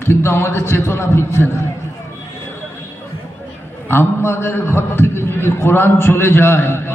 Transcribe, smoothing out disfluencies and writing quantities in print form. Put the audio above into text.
কিন্তু আমাদের চেতনা ফিরছে না। আমাদের ঘর থেকে যদি কোরআন চলে যায়,